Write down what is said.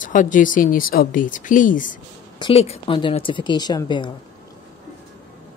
Hot juicy news update, please click on the notification bell.